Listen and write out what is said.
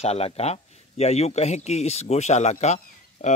शाला का, या यूं कहें कि इस गौशाला का।